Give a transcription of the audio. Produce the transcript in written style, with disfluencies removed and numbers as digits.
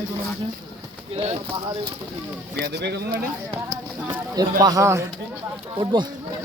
এই পাহাড় উঠবো।